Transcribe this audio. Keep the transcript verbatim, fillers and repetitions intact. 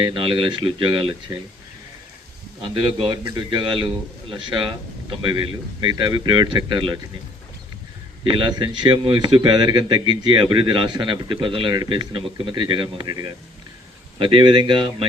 నాలుగు లక్షల ఉద్యోగాలు వచ్చాయి. అందులో గవర్నమెంట్ ఉద్యోగాలు లక్ష తొంభై వేలు, మిగతావి ప్రైవేట్ సెక్టార్లో వచ్చినాయి. ఇలా సంక్షేమం ఇస్తూ పేదరికం తగ్గించి అభివృద్ధి, రాష్ట్రాన్ని అభివృద్ధి పథంలో నడిపేస్తున్న ముఖ్యమంత్రి జగన్మోహన్ రెడ్డి గారు. అదేవిధంగా.